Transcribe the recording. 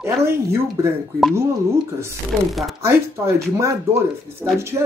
Ellen Rio Branco e Lua Lucas conta a história de moradoras de cidade.